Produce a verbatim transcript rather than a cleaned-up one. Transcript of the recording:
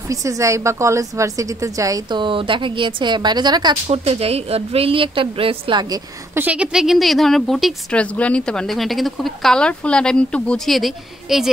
অফিসে যাই বা কলেজ ভার্সিটিতে যাই, তো দেখা গিয়েছে বাইরে যারা কাজ করতে যাই ডেইলি একটা ড্রেস লাগে, তো সেক্ষেত্রে কিন্তু এই ধরনের বুটিক্স ড্রেসগুলো নিতে পারেন। দেখুন এটা কিন্তু খুবই কালারফুল, আর আমি একটু বুঝিয়ে দিই, এই যে।